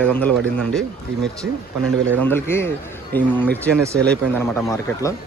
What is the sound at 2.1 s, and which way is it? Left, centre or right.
A man's voice, centre.